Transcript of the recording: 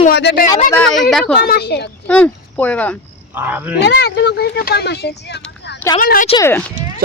মজাটাই আলাদা। এই দেখো, পড়ে গেলাম। কেমন হয়েছে?